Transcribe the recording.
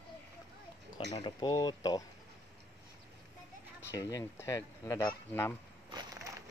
Qhov no rau puag tod ces yeej thej laj dab nab.